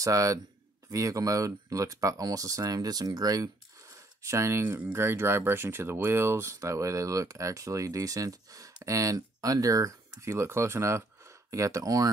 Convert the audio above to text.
Side vehicle mode looks about almost the same. Did some gray shining, gray drybrushing to the wheels. That way they look actually decent. And under, if you look close enough, we got the orange.